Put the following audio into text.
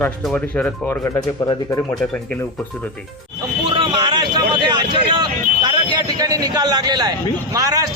राष्ट्रवादी शरद पवार गटाचे पदाधिकारी मोठ्या संख्येने उपस्थित होते. संपूर्ण महाराष्ट्रामध्ये आश्चर्यकारक या ठिकाणी निकाल लागलेला आहे. महाराष्ट्र.